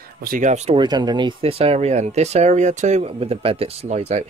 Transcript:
Obviously you have storage underneath this area and this area too, with the bed that slides out.